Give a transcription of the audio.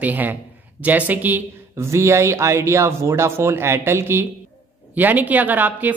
हैं, जैसे कि Vi, Idea, Vodafone, Airtel की। यानी कि अगर आपके